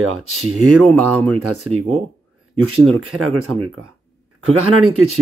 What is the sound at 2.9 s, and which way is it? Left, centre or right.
Speech, right.